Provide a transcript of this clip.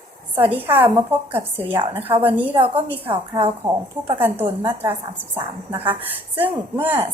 สวัสดีค่ะ มาพบกับเสี่ยวเหยานะคะ วันนี้เราก็มีข่าวคราวของผู้ประกันตนมาตรา 33 นะคะ ซึ่งเมื่อ